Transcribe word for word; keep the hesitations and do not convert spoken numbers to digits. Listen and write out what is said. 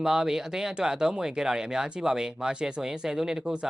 မာပြီးအသင်းအတွက်အသုံးဝင်ခဲ့တာတွေအများကြီးပါပဲ။မာရှယ်ဆိုရင်ဆယ်စုနှစ်တစ်ခုစာ